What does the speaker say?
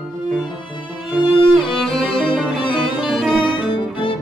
(no speech)